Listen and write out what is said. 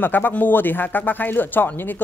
Mà các bác mua thì các bác hãy lựa chọn những cái.